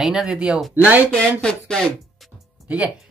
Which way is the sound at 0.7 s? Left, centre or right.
Right.